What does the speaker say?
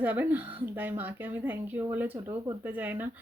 যাবে না, তাই মাকে আমি thank you বলে ছোটও করতে চাই না।